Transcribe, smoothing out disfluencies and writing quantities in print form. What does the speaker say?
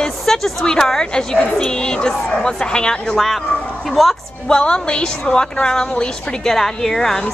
Is such a sweetheart, as you can see, just wants to hang out in your lap. He walks well on leash. He's been walking around on the leash pretty good out here. He's